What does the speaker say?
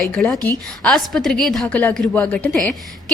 ಗಳಾಗಿ ಆಸ್ಪತ್ರೆಗೆ ದಾಖಲಾಗಿರುವ ಘಟನೆ.